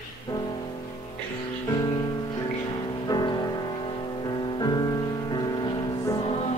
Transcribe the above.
(no speech)